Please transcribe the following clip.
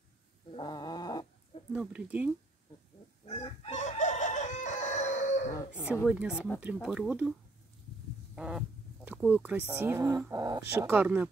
Добрый день. Сегодня смотрим породу. Такую красивую, шикарная.